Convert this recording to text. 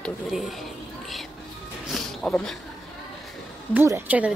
Добри. Ovom. Буре, чекај да видам.